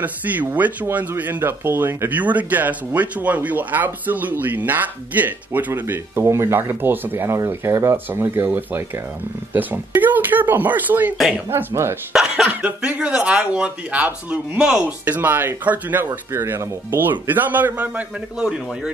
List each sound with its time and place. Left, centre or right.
0.0 s speech: right
7.2 s speech: right
8.1 s speech: right
11.5 s speech: right
12.1 s speech: centre
12.4 s speech: right
16.3 s speech: right